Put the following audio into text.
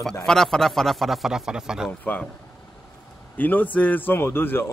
Father, father, father, father, father, father, father. Confirm. You know say some of those your.